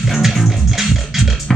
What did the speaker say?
(no speech)